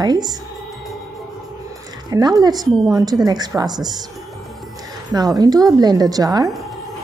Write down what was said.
Ice. And now let's move on to the next process. Now into a blender jar,